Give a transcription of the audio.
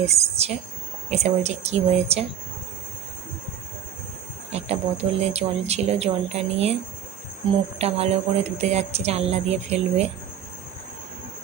এসছে, এসে বলছে কি হয়েছে। একটা বোতলে জল ছিল, জলটা নিয়ে মুখটা ভালো করে ধুতে যাচ্ছে, জানলা দিয়ে ফেলবে।